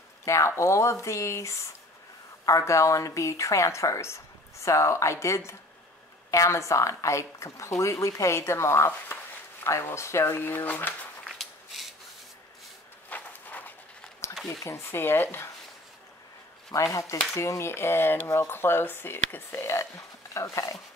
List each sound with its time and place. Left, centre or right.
0.2 s a woman's voice: left
11.2 s a sound: centre
13.1 s walk: left
14.3 s a sound: centre
14.6 s a woman's voice: left
16.7 s a woman's voice: left